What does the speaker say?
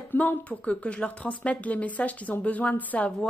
Pour que je leur transmette les messages qu'ils ont besoin de savoir.